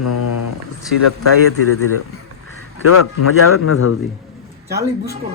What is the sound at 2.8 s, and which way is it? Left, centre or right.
Speech, left.